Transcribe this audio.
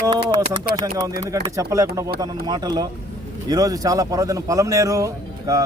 సంతోషంగా ఉంది, ఎందుకంటే చెప్పలేకుండా పోతానన్న మాటల్లో. ఈరోజు చాలా పర్వదినం. పలమనేరు.